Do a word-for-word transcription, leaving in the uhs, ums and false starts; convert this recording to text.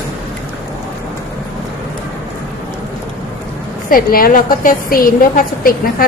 เสร็จแล้วเราก็จะซีลด้วยพลาสติกนะคะ